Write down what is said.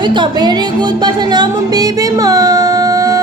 Uy, ka very good ba sa namon baby ma?